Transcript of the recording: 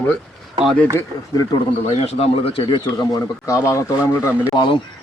നമ്മൾ ആദ്യമായിട്ട് ഇതിലിട്ട് കൊടുക്കുന്നുള്ളൂ. അതിനുശേഷം നമ്മളിത് ചെടി വെച്ച് കൊടുക്കാൻ പോകണം. ഇപ്പോൾ ആ ഭാഗത്തോളം നമ്മൾ ഡ്രമ്മിൽ വളവും.